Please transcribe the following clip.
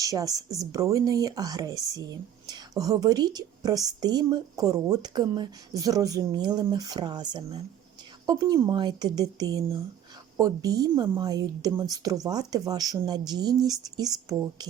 Час збройної агресії. Говоріть простими, короткими, зрозумілими фразами. Обнімайте дитину. Обійми мають демонструвати вашу надійність і спокій.